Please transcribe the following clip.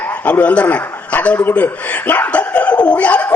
அப்படி வந்துடுறேன். அதை விட்டு போட்டு நான் தங்களோடு உரையாடி.